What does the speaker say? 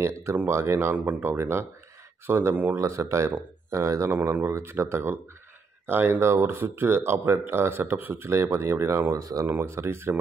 திரும்ப again on பண்ணிட்டோம் அப்படின்னா ஸோ இந்த மோடில் செட் ஆயிரும். இதான் நம்ம நண்பர்களுக்கு சின்ன தகவல். இந்த ஒரு சுவிட்சு ஆப்ரேட் செட்டப் சுவிட்சிலேயே பார்த்திங்க அப்படின்னா நமக்கு சர்வீஸ்.